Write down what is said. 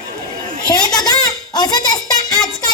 हे बघा, असंच असतं. आजकाल.